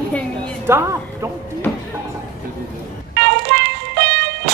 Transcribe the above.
Stop! Don't do that.